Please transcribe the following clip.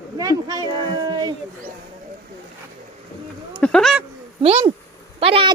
แม่นใครเอ่ย มินป้าดา